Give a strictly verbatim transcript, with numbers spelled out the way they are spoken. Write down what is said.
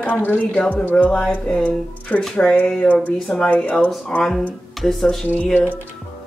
I'm really dope in real life and portray or be somebody else on the social media.